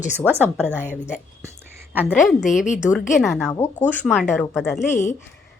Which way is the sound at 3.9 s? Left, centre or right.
Centre.